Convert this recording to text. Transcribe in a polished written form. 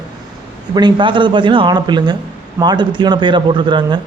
இப்போ நீங்கள் பார்க்குறது பார்த்தீங்கன்னா ஆனப்பில்லுங்க. மாட்டுக்கு தீவன பயிராக போட்டிருக்கிறாங்க.